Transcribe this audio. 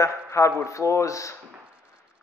Hardwood floors.